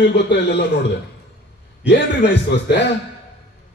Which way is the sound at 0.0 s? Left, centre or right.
Left.